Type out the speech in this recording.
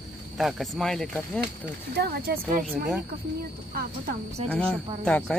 Так, а смайликов нет тут? Да, хотя сказать, смайликов нету. А, вот там сзади еще пару. Так, а